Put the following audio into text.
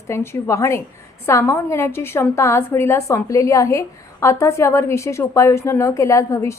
रस्त्यांची वाहने सामावून घेण्याची क्षमता आज घडीला संपलेली आहे. आताच यावर विशेष उपाययोजना न केल्यास भविष्यात.